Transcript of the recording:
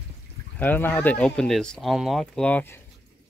I don't know how they open this. Unlock, lock.